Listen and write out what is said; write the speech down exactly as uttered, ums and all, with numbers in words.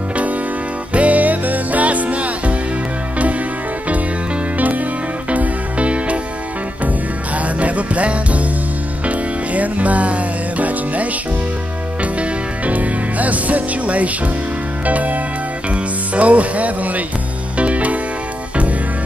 Baby, last night I never planned in my imagination a situation so heavenly.